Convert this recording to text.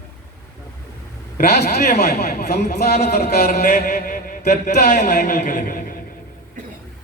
രാഷ്ട്രീയമായി സംസ്ഥാന സർക്കാരിന്റെ തെറ്റായ നയങ്ങൾക്കെതിരെ.